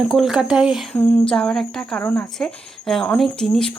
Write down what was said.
কলকাতায় যাওয়ার একটা কারণ আছে, অনেক জিনিস।